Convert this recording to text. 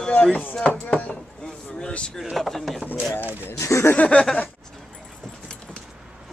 So good. You really screwed it up, didn't you? Yeah, I did.